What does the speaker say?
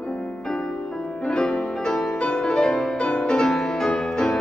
(no speech)